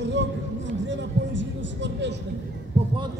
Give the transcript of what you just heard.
Rok miãdrena poezii nu s-vorbește. Popoarlji